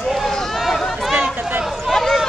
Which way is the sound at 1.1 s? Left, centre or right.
Right.